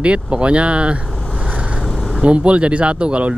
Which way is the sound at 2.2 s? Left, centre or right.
Right.